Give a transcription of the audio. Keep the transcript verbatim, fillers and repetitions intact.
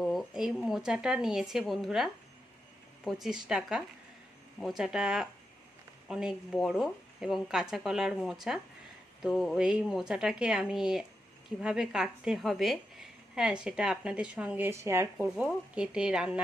তো এই মোচাটা নিয়েছে বন্ধুরা পঁচিশ টাকা। মোচাটা অনেক বড় এবং কাঁচা কলার মোচা। তো এই মোচাটাকে আমি কিভাবে কাটতে হবে, হ্যাঁ, সেটা আপনাদের সঙ্গে শেয়ার করব, কেটে রান্না।